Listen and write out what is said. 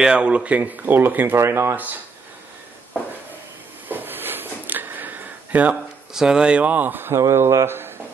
Yeah, all looking very nice. Yeah, so there you are. I will.